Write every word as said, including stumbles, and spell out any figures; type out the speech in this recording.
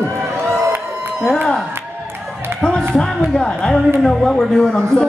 Yeah. How much time we got? I don't even know what we're doing. I'm so